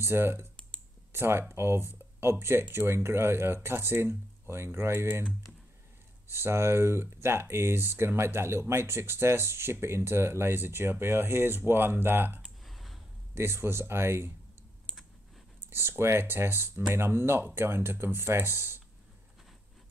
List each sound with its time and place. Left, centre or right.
0.0 s speech: right
6.3 s speech: right
12.6 s a sound: centre
13.3 s speech: right
15.7 s speech: right